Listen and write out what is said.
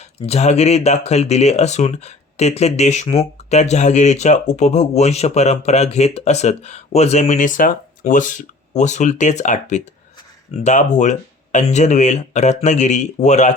जहागिरी दाखल दिले असून तेथले देशमुख त्या जहागिरीचा उपभोग वंशपरंपरा घेत असत व जमिनीचा वसूल तेच आटपीत. दाभोळ, अंजनवेल, रत्नागिरी व.